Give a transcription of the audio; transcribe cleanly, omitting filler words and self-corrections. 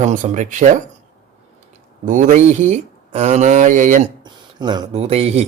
സംരക്ഷ്യ ദൂതൈഹി ആനായയൻ എന്നാണ്. ദൂതൈഹി.